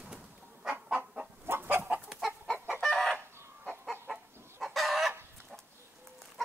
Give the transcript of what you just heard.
(no speech)